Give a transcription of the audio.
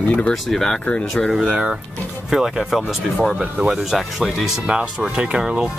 University of Akron is right over there. I feel like I filmed this before, but the weather's actually decent now, so we're taking our little